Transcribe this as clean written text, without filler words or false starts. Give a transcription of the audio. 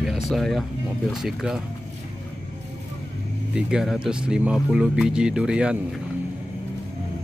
Biasa ya, mobil Sigra 350 biji durian.